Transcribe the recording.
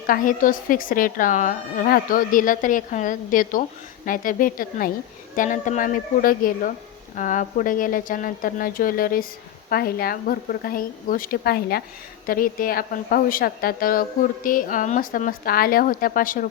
काही तोच fix rate राहतो. दिलं तर एखादा देतो, नाहीतर भेटत नाही. त्यानंतर मग आम्ही पुढं गेलो. पुढे गेल्याच्यानंतर ना ज्वेलरीज पाहिल्या, भरपूर काही गोष्टी पाहिल्या. तर इथे आपण पाहू शकता, तर कुर्ती मस्त मस्त आल्या होत्या 500.